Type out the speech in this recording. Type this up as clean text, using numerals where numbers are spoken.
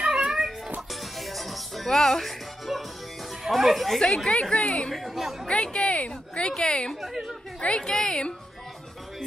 Wow. Say great game. Great game. Great game. Great game.